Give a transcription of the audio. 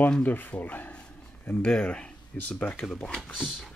Wonderful. And there is the back of the box.